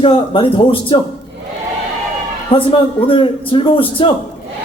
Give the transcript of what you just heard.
많이 더우시죠? 하지만 오늘 즐거우시죠?